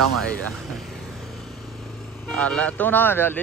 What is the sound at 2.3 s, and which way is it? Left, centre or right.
Speech, centre.